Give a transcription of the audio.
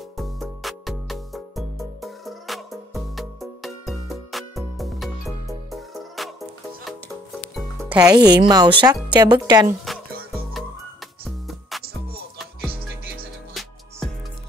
Thể hiện màu sắc cho bức tranh.